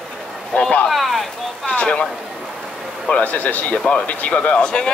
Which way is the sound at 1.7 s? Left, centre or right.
Left.